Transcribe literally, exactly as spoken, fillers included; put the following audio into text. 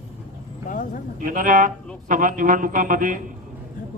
येणाऱ्या लोकसभा निवडणुकामध्ये.